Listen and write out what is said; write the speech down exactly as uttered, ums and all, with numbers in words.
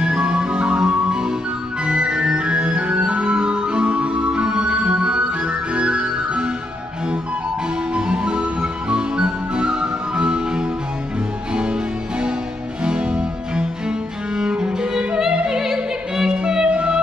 (no speech)